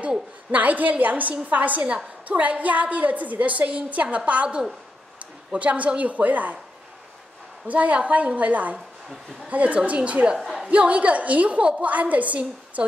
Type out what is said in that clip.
度，哪一天良心发现了，突然压低了自己的声音，降了8度。我张兄一回来，我说：“哎呀，欢迎回来。”他就走进去了，用一个疑惑不安的心走。